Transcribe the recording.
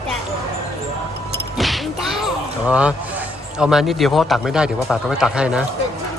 ได้ อ๋อ เอามานิดเดียวเพราะว่าตักไม่ได้เดี๋ยวป้าป๋าต้องไปตักให้นะ